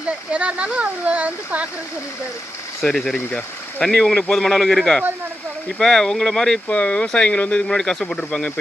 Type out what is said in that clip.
இல்லை. எதா இருந்தாலும் அவர் வந்து பார்க்குறேன்னு சொல்லியிருக்காரு. சரி சரிங்கக்கா. தண்ணி உங்களுக்கு போதுமான அளவுக்கு இருக்கா? போதுமான அளவுக்கு. இப்போ உங்களை மாதிரி இப்போ விவசாயிகள் வந்து இதுக்கு முன்னாடி கஷ்டப்பட்டுருப்பாங்க. இப்போ.